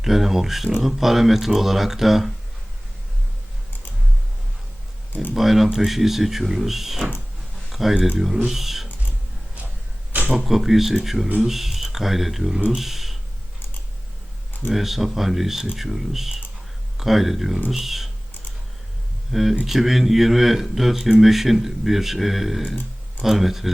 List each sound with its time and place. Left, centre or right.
0.0 s speech: centre
5.3 s speech: centre
7.9 s speech: centre
8.4 s speech: centre
10.4 s speech: centre
14.7 s speech: centre
19.3 s speech: centre